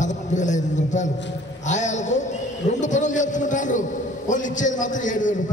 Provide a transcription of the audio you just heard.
11,500 రూపాయలు. ఆయాలకు రెండు పనులు చేసుకుంటారు, వాళ్ళు ఇచ్చేది మాత్రం 7,000 రూపాయలు.